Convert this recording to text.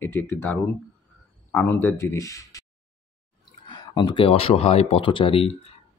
এটি একটি দারুণ আনন্দের জিনিস। অন্তত অসহায় পথচারী।